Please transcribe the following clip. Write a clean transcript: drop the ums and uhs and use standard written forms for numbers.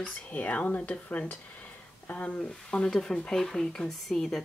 Here on a different paper you can see that.